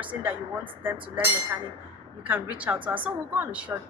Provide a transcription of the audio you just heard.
Person that you want them to learn mechanic, you can reach out to us. So we'll go on a short.